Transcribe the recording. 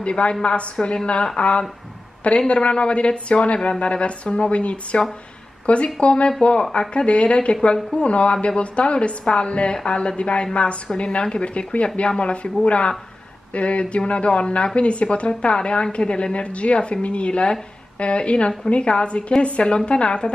Divine Masculine a prendere una nuova direzione per andare verso un nuovo inizio, così come può accadere che qualcuno abbia voltato le spalle al Divine Masculine, anche perché qui abbiamo la figura di una donna, quindi si può trattare anche dell'energia femminile in alcuni casi che si è allontanata.